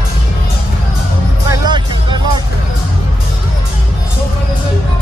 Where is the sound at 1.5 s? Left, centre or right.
Centre.